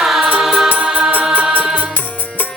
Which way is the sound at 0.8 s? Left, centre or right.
Right.